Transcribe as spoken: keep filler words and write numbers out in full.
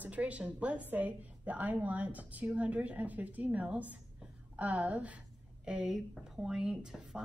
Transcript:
Concentration. Let's say that I want two hundred fifty mils of a point five.